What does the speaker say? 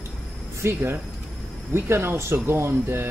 Figure, we can also go on the